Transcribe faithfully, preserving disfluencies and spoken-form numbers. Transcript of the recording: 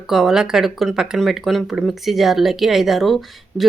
కడుక్కోవాలా. కడుక్కొని పక్కన పెట్టుకొని ఇప్పుడు మిక్సీ జార్లోకి ఐదారు.